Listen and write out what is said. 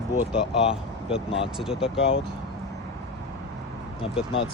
Кубота А15 отака от. На 15.